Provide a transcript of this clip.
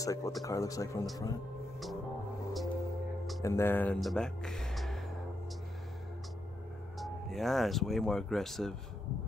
It's like what the car looks like from the front. And then the back. Yeah, it's way more aggressive.